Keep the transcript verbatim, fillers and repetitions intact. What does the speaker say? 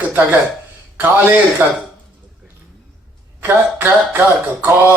தக காலே இருக்காது. க க க இருக்கும். கா.